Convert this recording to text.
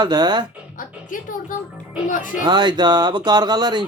Də. At, get oradan bula şey. Hayda, bu qarğalar.